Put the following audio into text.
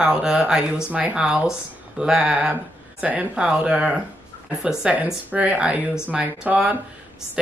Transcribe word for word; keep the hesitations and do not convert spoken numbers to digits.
Powder, I use my Haus Lab setting powder. And for setting spray, I use my Tarte.